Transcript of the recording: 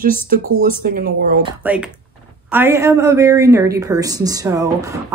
Just the coolest thing in the world. Like, I am a very nerdy person, so